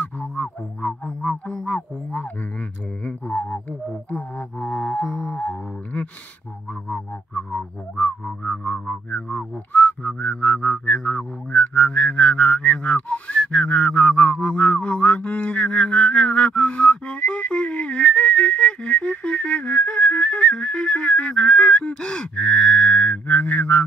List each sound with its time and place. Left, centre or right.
0.2 s music: left
1.3 s speech: centre
3.0 s music: left
5.4 s speech: centre
6.9 s music: left
9.7 s whistling: left
13.5 s a sound: centre
23.2 s music: left